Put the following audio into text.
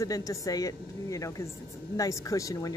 To say it, you know, because it's a nice cushion when you're